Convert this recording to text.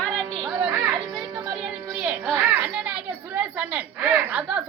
பாராட்டி மதிப்பிற்கு மரியாதைக்குரிய அண்ணனாகிய சுரேஷ் அண்ணன் அதான்.